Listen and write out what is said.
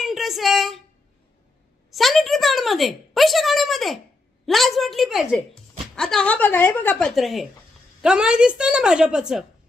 Interest आहे? Sanitary pad मध्ये पैसे खाण्यामध्ये. लाज वाटली पाहिजे. आता हा बघा, हे बघा पत्र, हे कमाल दिसतंय ना भाजपचं.